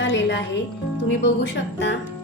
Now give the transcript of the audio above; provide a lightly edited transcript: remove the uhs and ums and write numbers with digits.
आलेला आहे, तुम्ही बघू शकता.